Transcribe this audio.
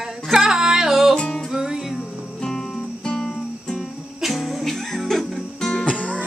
Cry over you.